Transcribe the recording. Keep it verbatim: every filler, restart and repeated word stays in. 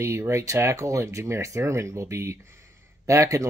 The right tackle, and Jameer Thurman will be back in the